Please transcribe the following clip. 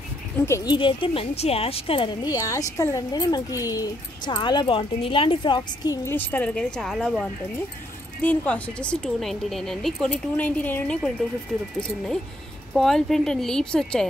ఇంకా ఇదైతే మంచి యాష్ కలర్ అండి. యాష్ కలర్ అంటేనే మనకి చాలా బాగుంటుంది. ఇలాంటి ఫ్రాక్స్కి ఇంగ్లీష్ కలర్కి అయితే చాలా బాగుంటుంది. దీని కాస్ట్ వచ్చేసి 299 అండి. కొన్ని 299 ఉన్నాయి, కొన్ని 250 రూపీస్ ఉన్నాయి. Foil print and leaps వచ్చాయి.